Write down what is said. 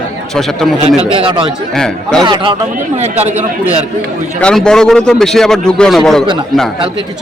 6-7টার মতো নেবে। কালকে 11টা হয়েছে। হ্যাঁ, তাহলে 18টার মধ্যে মানে এক গাড়ি যেন পুড়ে আর কি, ওই হিসাবে। কারণ বড় গরু তো বেশি আবার ঢুকবেও না, বড় ঢুকবে না। না। কালকে কিছু।